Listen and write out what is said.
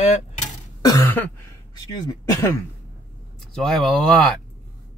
Excuse me. So I have a lot.